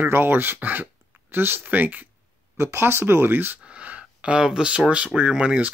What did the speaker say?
Just think the possibilities of the source where your money is.